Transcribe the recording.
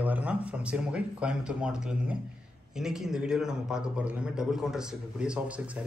Varna from Sirumugai, Coimbatore மாவட்டத்திலேருந்துங்க. இன்றைக்கி இந்த வீடியோவில் நம்ம பார்க்க போகிறது எல்லாமே டபுள் கான்ட்ராஸ்ட் இருக்கக்கூடிய சாஃப்ட் சில்க்.